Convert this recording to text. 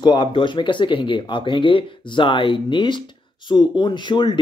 को आप डॉच में कैसे कहेंगे? आप कहेंगे sei nicht zu।